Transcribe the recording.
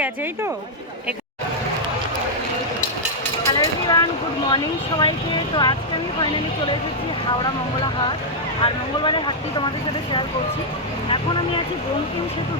আছে এই তো। Hello everyone, good morning সবাইকে। তো আজকে আমি ফাইনালি চলে এসেছি হাওড়া মঙ্গলাহাট, আর মঙ্গলবারের হাটটি তোমাদের সাথে শেয়ার করছি। এখন আমি আছি বঙ্কিম সেতু।